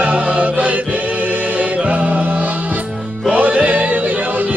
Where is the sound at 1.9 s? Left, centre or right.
Right.